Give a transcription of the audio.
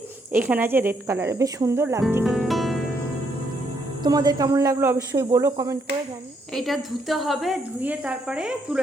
এখানে আছে রেড কালারের, বেশ সুন্দর লাগছে কিন্তু। তোমাদের কেমন লাগলো অবশ্যই বলো, কমেন্ট করে জানি। এটা ধুতে হবে, ধুয়ে তারপরে তুলে।